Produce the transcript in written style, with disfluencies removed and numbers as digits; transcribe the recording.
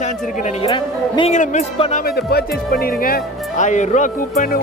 Chance இருக்குன்னு நினைக்கிறேன். நீங்களும் மிஸ் பண்ணாம இதை பர்ச்சேஸ் பண்ணிருங்க. 1000 ரூபா கூப்பன்.